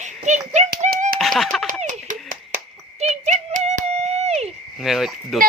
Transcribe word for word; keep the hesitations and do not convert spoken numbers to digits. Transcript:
เก่งจังเลย เก่งจังเลย เงยดูด